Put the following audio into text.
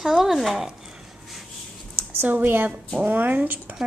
Coloring it. So we have orange, purple.